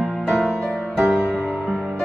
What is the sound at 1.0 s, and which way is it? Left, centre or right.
Music, right.